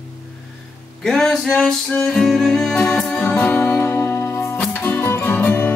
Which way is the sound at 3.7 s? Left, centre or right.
Left.